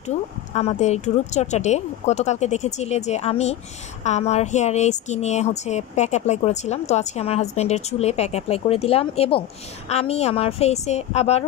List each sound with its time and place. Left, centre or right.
0.6 s speech: left